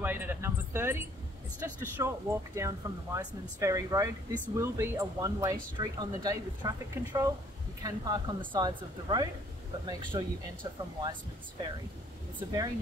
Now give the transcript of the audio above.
Situated at number 30. It's just a short walk down from the Wisemans Ferry Road. This will be a one-way street on the day with traffic control. You can park on the sides of the road, but make sure you enter from Wisemans Ferry. It's a very